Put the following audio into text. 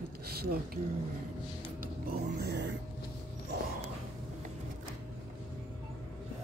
Got the sucker, got the Bowman. Oh.